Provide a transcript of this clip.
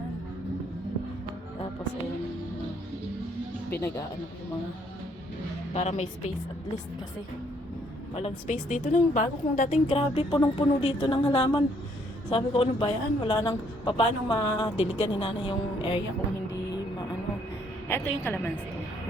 Tapos, ayun, pinag-aano ko mga para may space at least kasi walang space dito ng bago kong dating. Grabe, punong-puno dito ng halaman. Sabi ko, ano ba yan? Wala nang, paano madiligan ni nanay yung area kung hindi maano. Ito yung kalamansi.